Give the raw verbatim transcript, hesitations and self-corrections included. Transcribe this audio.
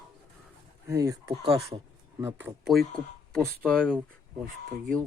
Я їх поки що на пропойку поставив. Ось поїлку.